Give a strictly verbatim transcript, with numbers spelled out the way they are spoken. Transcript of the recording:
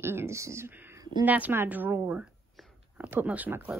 And this is, and that's my drawer. I put most of my clothes.